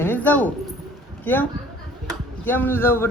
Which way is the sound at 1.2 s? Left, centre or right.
Centre.